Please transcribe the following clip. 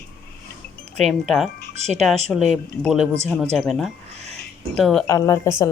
প্রেমটা, সেটা আসলে বলে বোঝানো যাবে না। তো আল্লাহর কাছে।